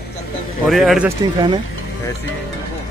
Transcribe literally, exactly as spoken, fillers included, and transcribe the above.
और ये adjusting fan है। ऐसी।